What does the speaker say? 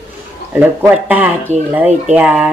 Lawv kuaj tag ces lawv tias.